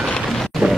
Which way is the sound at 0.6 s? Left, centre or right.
Centre.